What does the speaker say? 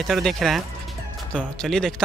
बेहतर देख रहे हैं। तो चलिए देखता।